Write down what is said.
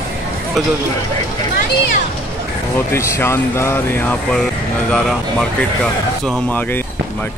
बहुत ही शानदार यहाँ पर नज़ारा मार्केट का। तो हम आ गए।